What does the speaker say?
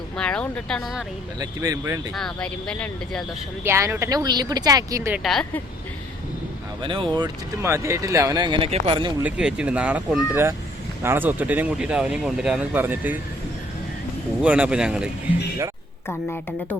മഴ കൊണ്ടിട്ടാണോന്ന് അറിയില്ല. അല്ലക്ക് വരുമ്പോഴുണ്ട്. ആ, വരുമ്പോ ഉണ്ട് ജലദോഷം. ധ്യാനൂട്ടനെ ഉള്ളിൽ പിടിച്ചാക്കിയിട്ടുണ്ട് കേട്ടാ. അവനെ ഓടിച്ചിട്ട് മതിയായിട്ടില്ല. അവനെ എങ്ങനെയൊക്കെ പറഞ്ഞ് ഉള്ളിലേക്ക് വെച്ചിട്ടുണ്ട്. നാളെ കൊണ്ടുവരാ, നാളെ സ്വത്തുട്ടിനെയും കൂട്ടിയിട്ട് അവനെയും കൊണ്ടുവരാന്ന് പറഞ്ഞിട്ട് പോവാണ്. അപ്പൊ ഞങ്ങള് കണ്ണേട്ടന്റെ.